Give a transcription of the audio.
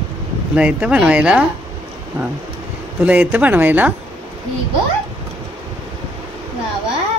तुला येतं बनवायला? हां, तुला येतं बनवायला? ही बघ. वा वा.